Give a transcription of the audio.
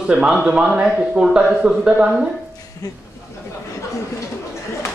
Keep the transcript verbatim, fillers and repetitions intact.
से मांग जो मांगना है, किसको उल्टा किसको सीधा टांगना है।